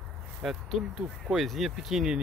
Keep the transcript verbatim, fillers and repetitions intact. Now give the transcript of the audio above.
É tudo coisinha pequenininha.